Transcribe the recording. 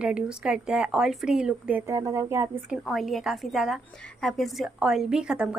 Reduce करता है, oil free look देता है, मतलब कि आपकी स्किन ऑयली है काफ़ी ज़्यादा, आपके स्किन ऑयल भी ख़त्म।